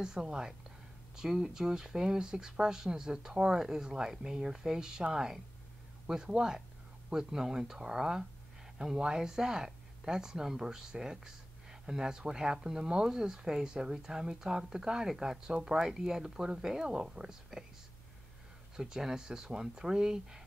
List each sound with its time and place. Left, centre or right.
0.0 s speech: centre
18.8 s speech: centre